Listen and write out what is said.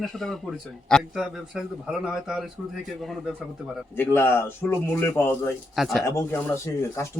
সাথে আমার পরিচয়। একটা ব্যবসা যদি ভালো না হয় তাহলে শুরু থেকে কেউ কখনো ব্যবসা করতে পারে না। যেগুলা সুলভ মূল্যে পাওয়া যায়। আচ্ছা। এবং কি আমরা সেই কাস্টমার।